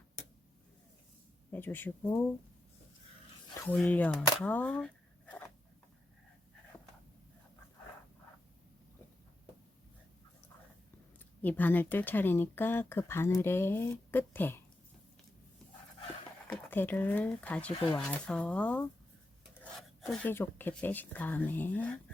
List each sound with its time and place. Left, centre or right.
1.5 s speech: centre
3.7 s speech: centre
11.4 s speech: centre
16.5 s speech: centre
17.7 s speech: left
18.1 s speech: centre
20.0 s speech: centre